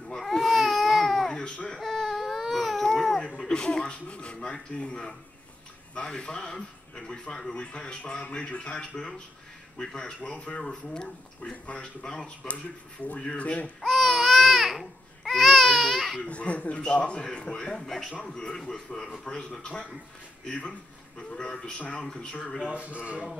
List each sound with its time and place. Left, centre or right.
0.3 s baby cry: centre
3.2 s a sound: left
3.9 s a man's voice: left
11.5 s a child's voice: left
11.8 s a man's voice: left
13.2 s a child's voice: left
13.7 s babbling: centre
16.3 s a child's voice: left
17.8 s a man's voice: centre
18.3 s a man's voice: centre
22.0 s a man's voice: centre
22.6 s speech: right